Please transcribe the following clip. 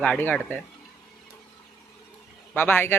गाडी काढताय. बाबा, हाय.